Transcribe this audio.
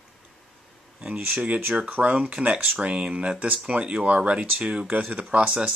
And you should get your Chrome Connect screen. At this point, you are ready to go through the process.